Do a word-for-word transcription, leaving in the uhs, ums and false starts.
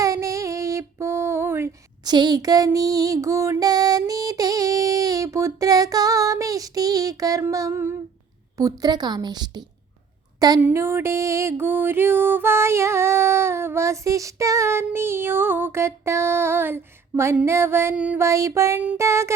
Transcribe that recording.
ഇപ്പോൾ ചെയ്ക നീ ഗുണനിധേ പുത്രകാമേഷ്ടി കർമ്മം. പുത്രകാമേഷ്ടി. തന്നെ ഗുരുവായ വസിഷ്ഠ നിയോഗത്താൽ മന്നവൻ വൈഭണ്ഡക.